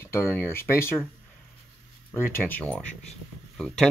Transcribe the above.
Throw in your spacer or your tension washers. For the